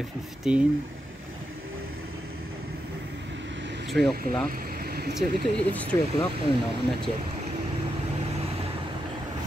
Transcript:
15, 3 o'clock. It's 3 o'clock or no? Not yet.